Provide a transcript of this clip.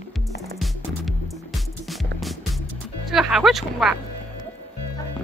这个还会冲吧？